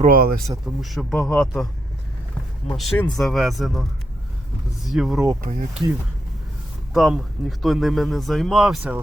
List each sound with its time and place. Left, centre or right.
0.0 s speech: right
0.8 s speech: centre
2.6 s speech: centre
4.9 s speech: centre
5.4 s speech: right
6.9 s speech: centre